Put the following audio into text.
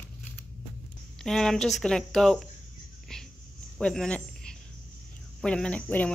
And I'm just gonna go. Wait a minute. Wait a minute. Wait a minute.